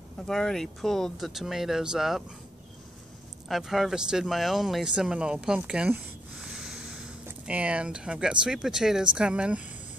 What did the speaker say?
I've already pulled the tomatoes up. I've harvested my only Seminole pumpkin, and I've got sweet potatoes coming.